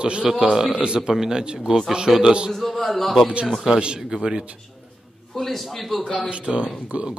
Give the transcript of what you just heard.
Что-то запоминать. Гауракишор Дас Бабаджи Махарадж говорит, что